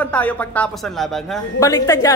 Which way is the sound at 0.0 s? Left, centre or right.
Centre.